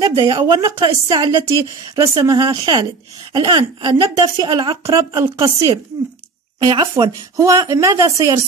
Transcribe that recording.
نبدأ يا أول نقرأ الساعة التي رسمها خالد. الآن نبدأ في العقرب القصير. عفوا، هو ماذا سيرسم؟